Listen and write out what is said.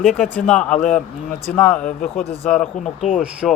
Велика ціна, але ціна виходить за рахунок того, що